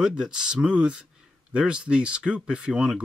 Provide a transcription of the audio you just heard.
Hood that's smooth. There's the scoop if you want to